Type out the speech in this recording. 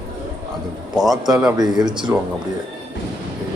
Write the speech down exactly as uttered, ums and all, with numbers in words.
அது பார்த்தாலே அப்படியே எரிச்சிருவாங்க அப்படியே.